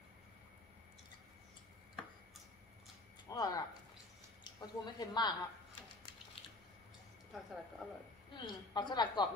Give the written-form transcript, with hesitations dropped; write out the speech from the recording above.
อร่อยอ่ะ ปลาทูไม่เค็มมากอ่ะ ผักสลัดก็อร่อย ผักสลัดกรอบ